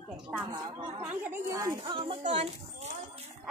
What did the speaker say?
ตาม ช้างจะได้ยืนเอาออกมาก่อน